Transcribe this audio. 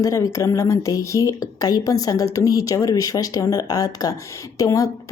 विक्रमला म्हणते, ही काही पण सांगाल, तुम्ही हिच्यावर विश्वास ठेवणार आहात का? तेव्हा.